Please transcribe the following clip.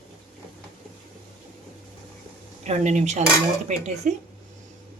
2 నిమిషాలు మూత పెట్టేసి.